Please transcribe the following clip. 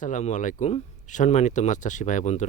আসসালামু আলাইকুম সম্মানিত মাছ চাষি ভাই বন্ধুরা।